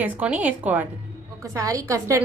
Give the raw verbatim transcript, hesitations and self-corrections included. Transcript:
చేసుకొని వేసుకోవాలి. ఒకసారి కస్టర్డ్.